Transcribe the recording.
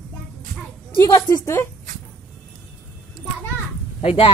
কি করছিস তুই? এই দেখ।